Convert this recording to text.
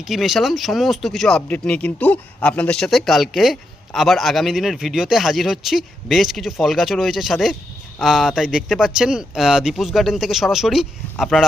কী মেশালাম, সমস্ত কিছু আপডেট নিয়ে কিন্তু আপনাদের সাথে কালকে আবার আগামী দিনের ভিডিওতে হাজির হচ্ছি। বেশ কিছু ফল গাছও রয়েছে ছাদে, তাই দেখতে পাচ্ছেন দীপুস গার্ডেন থেকে সরাসরি আপনারা।